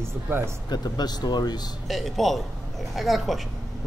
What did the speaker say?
He's the best. Got the best stories. Hey, Paulie, I got a question.